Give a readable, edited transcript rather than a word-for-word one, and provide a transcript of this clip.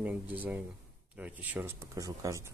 Элемент дизайна. Давайте еще раз покажу каждую.